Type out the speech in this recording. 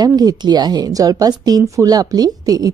घेतली आहे. जवळपास 3 फुलं आपली ती.